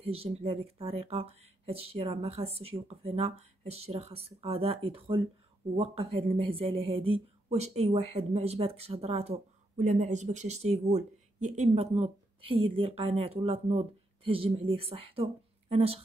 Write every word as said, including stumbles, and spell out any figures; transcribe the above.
تهجم على ديك الطريقة. هادشي راه ما خاصوش يوقف هنا، هادشي راه خاص القضاء يدخل ووقف هاد المهزلة هادي. واش اي واحد ما عجباتكش هضراتو ولا ما عجبكش اش تيقول، يا اما تنوض تحيد ليه القناة ولا تنوض تهجم عليه صحته. أنا شخص.